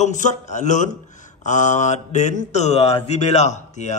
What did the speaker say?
Công suất lớn đến từ JBL thì.